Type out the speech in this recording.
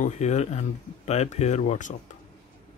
Go here and type here WhatsApp.